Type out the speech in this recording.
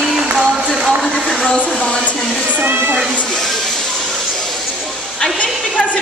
Involved in all the different roles of volunteering been so important to you? I think because